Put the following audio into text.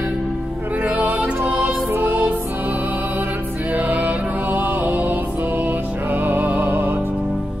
Rač láskou srdcia rozožať.